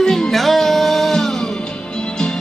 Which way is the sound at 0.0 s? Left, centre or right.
Centre.